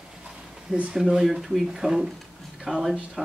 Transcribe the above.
His familiar tweed coat, college tie.